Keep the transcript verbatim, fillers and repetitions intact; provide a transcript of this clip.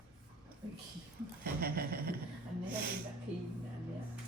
อันนี้ก็กินกับครีมนะอันเนี้ย